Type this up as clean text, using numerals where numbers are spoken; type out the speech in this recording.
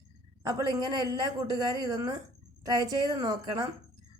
അപ്പോൾ ഇങ്ങനെ എല്ലാ കൂട്ടുകാരും ഇതൊന്ന് ട്രൈ ചെയ്ത് നോക്കണം.